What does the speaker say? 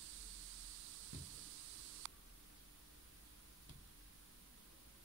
(no speech)